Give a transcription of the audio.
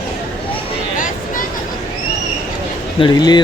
ನೋಡಿ ಇಲ್ಲಿ.